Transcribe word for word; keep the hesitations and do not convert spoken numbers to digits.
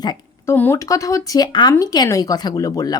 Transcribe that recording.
থাকে। তো মোট কথা হচ্ছে, আমি কেন এই কথাগুলো বললাম?